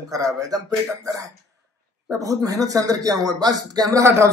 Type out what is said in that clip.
खराब है, एकदम पेट अंदर है। मैं बहुत मेहनत से अंदर किया हूँ, बस कैमरा हटाओ।